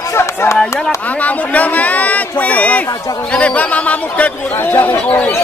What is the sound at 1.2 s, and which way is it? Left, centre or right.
Speech, left.